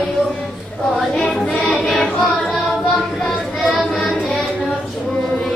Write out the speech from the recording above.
Полі.